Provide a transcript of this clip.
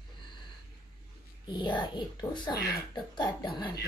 Ia itu sangat dekat dengan.